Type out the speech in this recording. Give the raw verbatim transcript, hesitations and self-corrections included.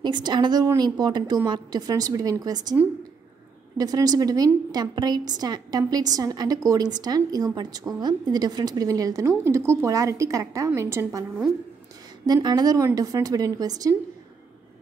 Next another one important two mark difference between question difference between template strand template strand and coding strand இதுவும் படிச்சுக்கோங்க. இது difference between எழுதணும். இதுக்கும் polarity கரெக்டாக mention பண்ணணும். Then another one difference between question.